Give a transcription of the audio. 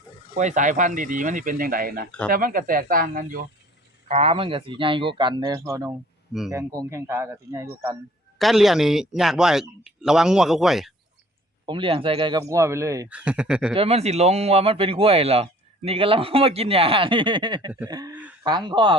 ควายสายพันธุ์ดีๆ มันสิเป็นจั่งใดนะ ครับ แต่มันก็แตกต่างกันอยู่ ขามันก็สิใหญ่กว่ากันเด้พ่อหนุ่ม แข้งคงแข้งขาก็สิใหญ่กว่ากัน การเลี้ยงนี่ยากบ่อ้าย ระหว่างงัวกับควาย ผมเลี้ยงใส่กันกับงัวไปเลย จนมันสิหลงว่ามันเป็นควายแล้ว นี่กำลังมากินหญ้านี่ ขังคอก